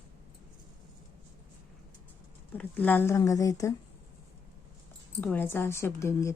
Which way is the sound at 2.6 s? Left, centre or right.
Centre.